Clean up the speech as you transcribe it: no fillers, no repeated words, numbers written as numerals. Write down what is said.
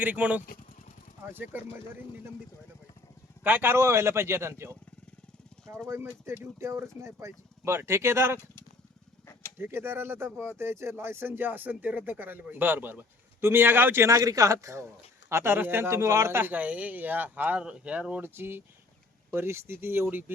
नागरिक म्हणून? असे कर्मचारी निलंबित व्हायला पाहिजे. काय कारवाई व्हायला पाहिजे त्यांच्यावर? कारवाई म्हणजे ते ड्युटीवरच नाही पाहिजे. बर, ठेकेदार? ठेकेदाराला तर त्याचे लायसन जे असेल ते रद्द करायला पाहिजे. बर बर बर तुम्ही या गावचे नागरिक आहात? हो. मी या आता रस्त्याने तुम्ही वाढता. गावचा नागरिक आहे. ह्या रोडची परिस्थिती एवढी.